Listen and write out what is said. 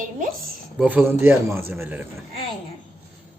Waffle'ın diğer malzemeleri mi? Aynen.